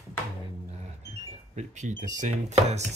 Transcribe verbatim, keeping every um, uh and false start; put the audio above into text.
And uh, repeat the same test.